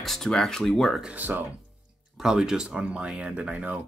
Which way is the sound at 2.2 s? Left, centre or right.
Centre.